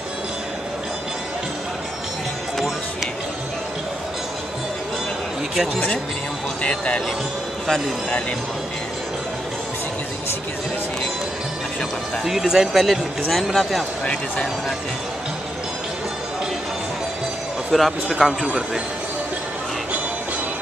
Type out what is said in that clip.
Course ये क्या चीज़ है? कश्मीरी हम बोलते हैं तालीम। तालीम। तालीम बोलते हैं। इसी के ज़रिए से एक नक्शा बनता है। तो ये डिज़ाइन पहले डिज़ाइन बनाते हैं आप? पहले डिज़ाइन बनाते हैं और फिर आप इस पर काम शुरू करते हैं। जी।